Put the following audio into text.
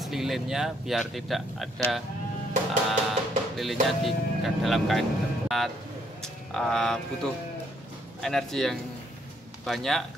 Lilinnya biar tidak ada lilinnya di dalam kain. Butuh energi yang banyak.